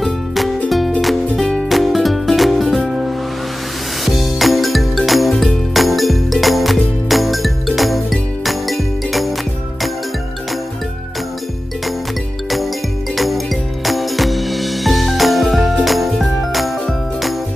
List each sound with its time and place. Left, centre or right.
0.7 s music: centre
1.4 s music: centre
1.7 s music: centre
4.0 s music: centre
13.1 s music: centre